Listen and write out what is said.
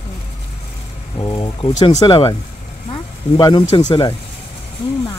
Okay, uthengisela bani? Ma? Ngubani omthengiselayo? Nguma.